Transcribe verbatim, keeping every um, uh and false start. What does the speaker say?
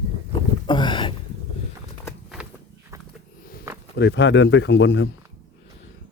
อ้าย บ่ได้พาเดินไปข้างบนครับ